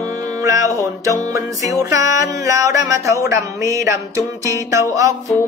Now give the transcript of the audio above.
Lao hồn trong mân siu than, lao đăm thâu đăm mi đăm chung chi thâu óc phu.